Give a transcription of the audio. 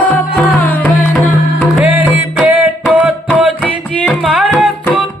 पावना। तेरी बेटो तो जीजी मारो।